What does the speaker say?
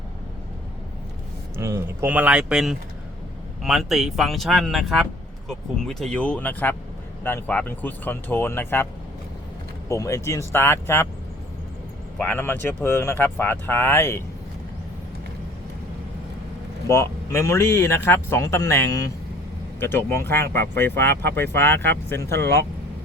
นี่พวงมาลัยเป็น multifunction นะครับ ควบคุมวิทยุนะครับ ด้านขวาเป็น cruise control นะครับ ปุ่ม Engine Start ครับ ฝาน้ำมันเชื้อเพลิงนะครับ ฝาท้าย เบาะ memory นะครับ2ตำแหน่ง กระจกมองข้างปรับไฟฟ้า พับไฟฟ้าครับ Central Lock.